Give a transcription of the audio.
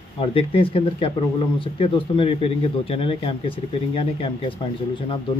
और देखते हैं इसके अंदर क्या प्रॉब्लम हो सकती है। दोस्तों मेरे रिपेयरिंग के दो चैनल है, MKS repairing यानी MKS find solution. आप दोनों।